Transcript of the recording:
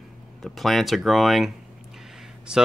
The plants are growing. So